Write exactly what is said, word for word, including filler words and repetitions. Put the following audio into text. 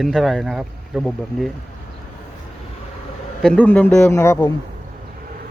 เห็นเท่าไหร่นะครับ ระบบแบบนี้ เป็นรุ่นเดิมๆนะครับผม